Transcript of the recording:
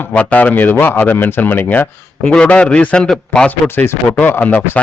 வட்டாரம் எதுவோ அதை மென்ஷன் பண்ணிக்கங்க. உங்களோட recent passport size photo அந்த.